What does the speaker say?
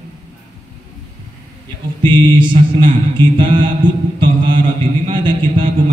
Ya Ukhti Sakna, Kitabut Taharati. Limada kitabu?